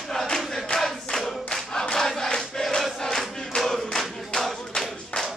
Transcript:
Traduz em tradição, a paz, a esperança e o vigor, unido forte pelo esporte.